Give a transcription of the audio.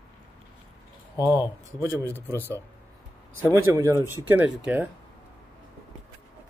두 번째 문제도 풀었어. 세 번째 문제는 쉽게 내줄게.